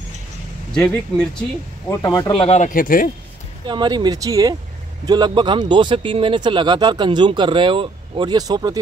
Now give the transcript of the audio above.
जैविक मिर्ची और टमाटर लगा रखे थे। ये हमारी मिर्ची है जो लगभग हम 2 से 3 महीने से लगातार कंज्यूम कर रहे हो और ये 100%